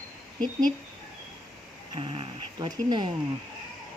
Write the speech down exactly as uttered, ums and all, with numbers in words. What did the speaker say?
นิดๆ อ่าตัวที่หนึ่ง